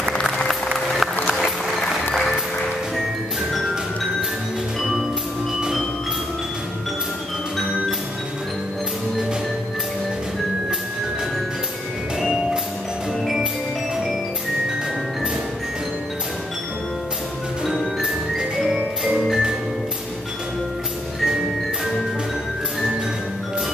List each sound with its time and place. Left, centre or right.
0.5 s music: centre
18.4 s music: centre
19.1 s music: centre